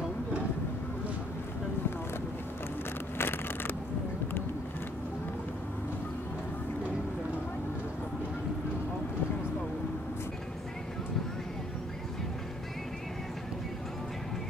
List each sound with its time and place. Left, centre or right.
3.2 s vehicle: left